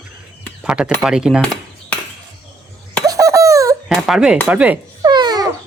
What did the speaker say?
ফাটাতে পারে কি না। হ্যাঁ, পারবে পারবে।